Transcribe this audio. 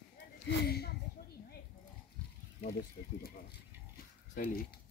Ma adesso stai qui, però. Stai lì?